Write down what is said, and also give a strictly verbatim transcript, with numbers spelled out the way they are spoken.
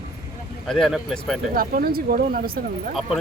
అదే ఆయన plus point. ఇప్పుడు అప్పటి నుంచి గొడవ నడుస్తూనే ఉందా? అప్పటి.